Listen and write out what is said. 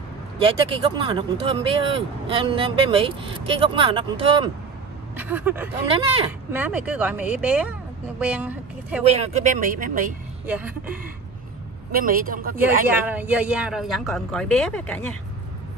Dạ cho cái gốc ngò nó cũng thơm bé ơi, bé Mỹ, cái gốc ngò nó cũng thơm. Thơm lắm á. Má mày cứ gọi Mỹ bé quen theo quen cái bé Mỹ, bé Mỹ. Dạ. Bé Mỹ chứ không có giờ già rồi, giờ già rồi vẫn còn gọi bé bé cả nhà.